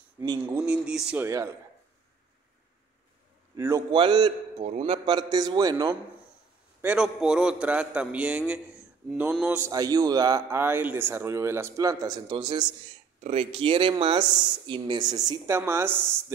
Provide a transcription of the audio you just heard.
Ningún indicio de alga. Lo cual por una parte es bueno, pero por otra también no nos ayuda al desarrollo de las plantas. Entonces requiere más y necesita más.